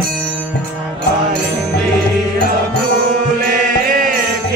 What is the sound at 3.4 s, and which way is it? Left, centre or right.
Music, right.